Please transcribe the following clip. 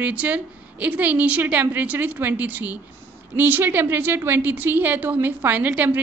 If the initial temperature is 23, initial temperature 23 है तो हमें फाइनल टेम्परेचर।